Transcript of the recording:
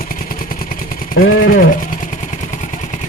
और।